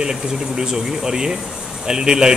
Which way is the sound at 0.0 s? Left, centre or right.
Centre.